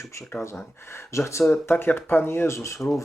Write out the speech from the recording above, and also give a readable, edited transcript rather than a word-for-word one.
Przykazań, że chce tak jak Pan Jezus.